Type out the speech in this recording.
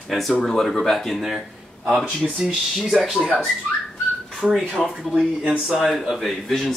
And so we're gonna let her go back in there. But you can see she's actually housed pretty comfortably inside of a Vision.